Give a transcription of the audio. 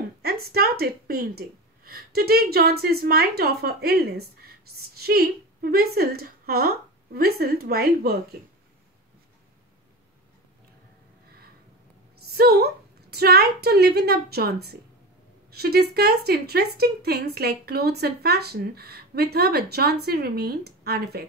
And started painting. To take Johnsey's mind off her illness, she whistled while working. Sue tried to liven up Johnsey. She discussed interesting things like clothes and fashion with her, but Johnsey remained unaffected.